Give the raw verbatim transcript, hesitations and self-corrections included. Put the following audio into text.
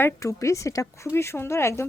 Two piece, এটা খুবই সুন্দর একদম।